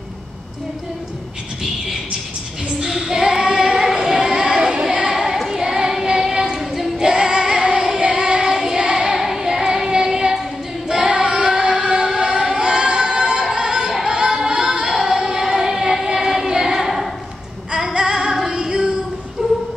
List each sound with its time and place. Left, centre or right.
2.8 s female singing: centre
3.5 s child singing: right
3.8 s female singing: centre
4.6 s child singing: centre
6.6 s singing: centre
7.0 s music: right
8.1 s child singing: right
10.9 s singing: right
13.6 s music: right
14.9 s music: centre
17.9 s female singing: right
18.5 s singing: right